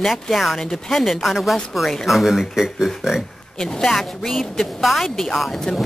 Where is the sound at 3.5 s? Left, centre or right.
Centre.